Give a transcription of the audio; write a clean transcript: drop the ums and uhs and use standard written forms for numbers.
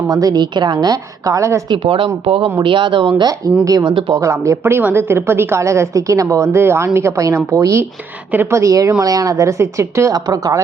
வந்து நீக்கிறாங்க. காளஹஸ்தி போக முடியாதவங்க இங்கே வந்து போகலாம். எப்படி வந்து திருப்பதி காளஹஸ்திக்கு நம்ம வந்து ஆன்மீக பயணம் போய் திருப்பதி ஏழுமலையான தரிசிச்சுட்டு அப்புறம்.